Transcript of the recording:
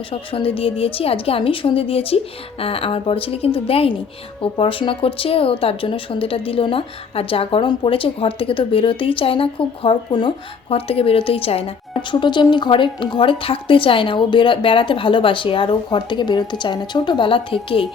সব সন্ধে দিয়ে দিয়েছি। আজকে আমি সন্ধে দিয়েছি, আমার বড় ছেলে কিন্তু দেয়নি, ও পড়াশোনা করছে, ও তার জন্য সন্ধেটা দিল না। আর যা গরম পড়েছে, ঘর থেকে তো বেরোতেই চায় না, খুব ঘর কোনো ঘর থেকে বেরোতেই চায় না। আর ছোটো যেমনি ঘরে ঘরে থাকতে চায় না, ও বেড়াতে ভালোবাসে, আর ও ঘর থেকে বেরোতে চায় না ছোটোবেলা থেকেই।